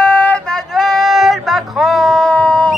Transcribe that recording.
Emmanuel Macron.